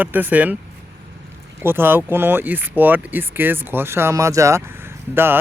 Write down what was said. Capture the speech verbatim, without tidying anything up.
পারতেছেন কোথাও কোনো স্পট, স্কেচ, ঘষা মাজা, দাগ।